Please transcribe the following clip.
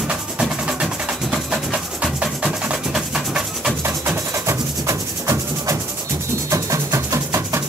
(no speech)